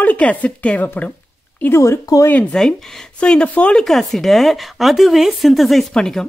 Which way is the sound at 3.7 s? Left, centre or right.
Centre.